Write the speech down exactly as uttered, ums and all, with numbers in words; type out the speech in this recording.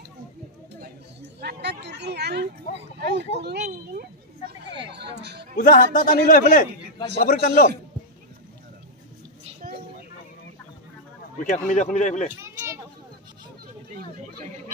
পূজা হাতটা টানি লো এইফালে, বাবৰিক টানি লো। উঠিয়া খুমি যা, খুমি যা এইফালে।